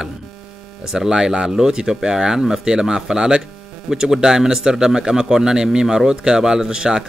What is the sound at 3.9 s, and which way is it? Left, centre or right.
Speech, right.